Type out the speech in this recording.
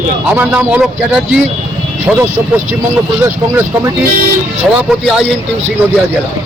আমার নাম অলোক চ্যাটার্জি, সদস্য পশ্চিমবঙ্গ প্রদেশ কংগ্রেস কমিটি, সভাপতি আইএনটিইউসি নদিয়া জেলা।